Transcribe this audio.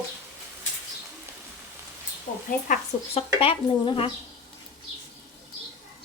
อบให้ผักสุกสักแป๊บหนึ่งนะคะ